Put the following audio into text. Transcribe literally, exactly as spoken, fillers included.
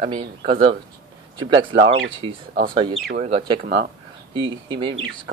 I mean, because of Triplex Lara, which he's also a YouTuber, go check him out. He he made me just.